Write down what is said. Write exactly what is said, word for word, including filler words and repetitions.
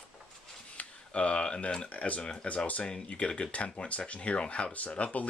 Uh, and then, as, a, as I was saying, you get a good ten-point section here on how to set up a